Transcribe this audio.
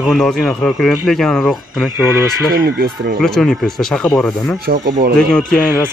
Telefonda ozgina xira ko'rinyapti, lekin aniqroq buni ko'ra olasizlar. Черный пестрый. Bular черный пестр, shaqa bor edimi? Shoqi bor. Lekin o'tgan yil.